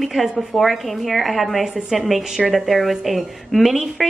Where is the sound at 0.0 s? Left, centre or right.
Centre.